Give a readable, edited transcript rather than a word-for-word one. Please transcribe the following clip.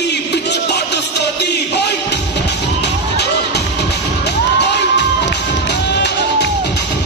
పిచ్చి పాటొస్తుంది.